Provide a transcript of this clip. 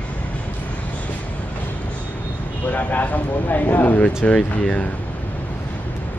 Mỗi một người chơi thì.